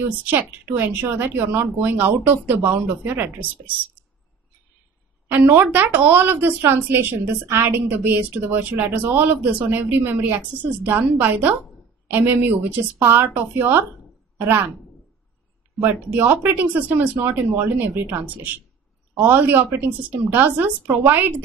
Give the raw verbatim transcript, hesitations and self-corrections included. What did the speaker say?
Is checked to ensure that you're not going out of the bound of your address space. And note that all of this translation, this adding the base to the virtual address, all of this on every memory access is done by the M M U, which is part of your RAM. But the operating system is not involved in every translation. All the operating system does is provide